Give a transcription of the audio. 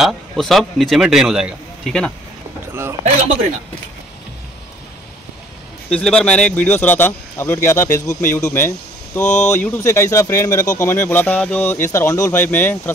वो सब नीचे में ड्रेन हो जाएगा, ठीक है ना। चलो लंबा करना। पिछली बार मैंने एक वीडियो सुना था, अपलोड किया था फेसबुक में, यूट्यूब में। तो यूट्यूब से कई सारा फ्रेंड मेरे को कमेंट में बोला था जो SR 155 में थोड़ा।